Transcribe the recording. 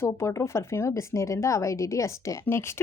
Soap powder, perfume ಬಿಸಿನೀರಿಂದ avoid ಇಡಿ ಅಷ್ಟೇ. Next.